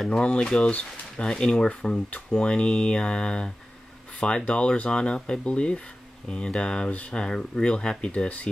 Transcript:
It normally goes anywhere from $25 on up, I believe. And I was real happy to see